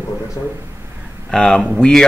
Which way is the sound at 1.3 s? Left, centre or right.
Centre.